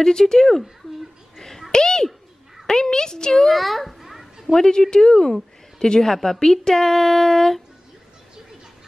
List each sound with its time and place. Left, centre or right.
0.0 s speech: centre
1.7 s speech: centre
3.4 s children playing: centre
4.6 s speech: centre